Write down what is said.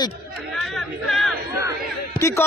কি।